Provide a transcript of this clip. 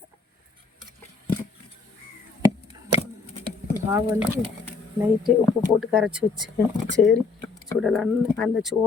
மாவு வந்து நைட்டே உப்பு போட்டு கரைச்சி வச்சேன். சரி சுடலான்னு அந்த.